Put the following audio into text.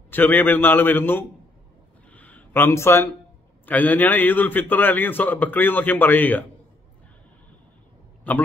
ചെറിയ പെരുന്നാൾ വരുന്നു, റംസാൻ, അതിന് തന്നെയാണ് ഈദുൽ ഫിത്തർ അല്ലെങ്കിൽ ബക്രീദ് എന്നൊക്കെയും പറയുക. നമ്മൾ.